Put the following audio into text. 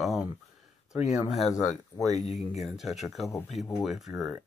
3M has a way you can get in touch with a couple of people if you're